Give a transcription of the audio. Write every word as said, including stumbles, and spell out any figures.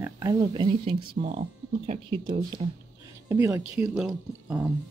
I love anything small. Look how cute those are. That'd be like cute little um,